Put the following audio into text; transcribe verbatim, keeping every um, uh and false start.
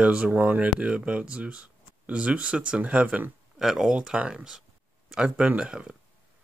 Has the wrong idea about Zeus. Zeus sits in heaven at all times. I've been to heaven.